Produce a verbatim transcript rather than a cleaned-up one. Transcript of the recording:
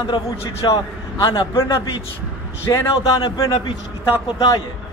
Vučića, Ana Brnabić, žena od Ane Brnabić i tako dalje.